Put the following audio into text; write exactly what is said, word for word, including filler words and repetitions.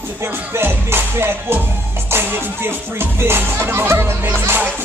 The very bad, big bad wolf. Explain it and give three bids. Number one, man, you might.